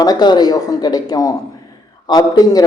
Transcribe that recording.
பணக்கார யோகம் கிடைக்கும் அப்படிங்கிற.